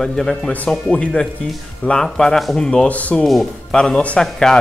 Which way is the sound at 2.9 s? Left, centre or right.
Left.